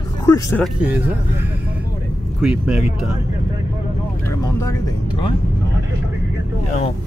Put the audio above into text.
Questa è la chiesa. Qui merita. Potremmo andare dentro, eh? Vediamo.